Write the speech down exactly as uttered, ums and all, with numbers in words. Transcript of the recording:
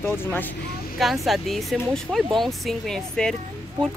Todos, mas cansadíssimos. Foi bom sim conhecer, porque